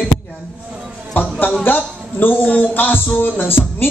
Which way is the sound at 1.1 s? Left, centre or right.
Left.